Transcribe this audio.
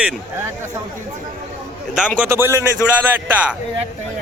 দাম কত বললেন এই জোড়া না একটা?